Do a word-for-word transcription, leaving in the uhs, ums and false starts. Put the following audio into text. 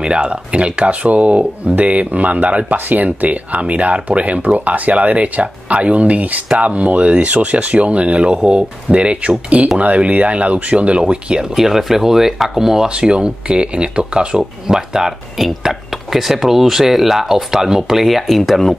Mirada. En el caso de mandar al paciente a mirar, por ejemplo, hacia la derecha, hay un nistagmo de disociación en el ojo derecho y una debilidad en la aducción del ojo izquierdo. Y el reflejo de acomodación, que en estos casos va a estar intacto. Que se produce la oftalmoplegia internuclear.